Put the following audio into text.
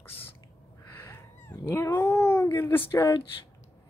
You get a stretch.